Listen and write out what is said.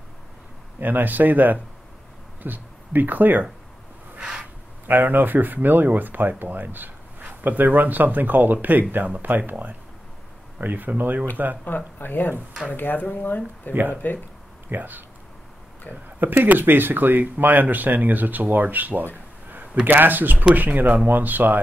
And I say that to be clear. I don't know if you're familiar with pipelines, but they run something called a pig down the pipeline. Are you familiar with that? I am. On a gathering line, they run a pig? Yes. Okay. A pig is basically, my understanding is it's a large slug. The gas is pushing it on one side.